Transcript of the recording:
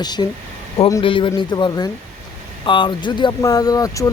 Machine home delivery নিতে পারবেন। আর যদি আপনারা চলে